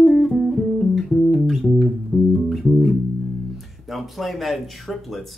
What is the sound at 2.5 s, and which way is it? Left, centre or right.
Bass guitar, centre.